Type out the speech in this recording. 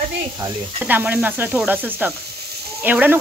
खाली आहे. त्यामुळे मसाला थोडासाच टाक, एवढा नको.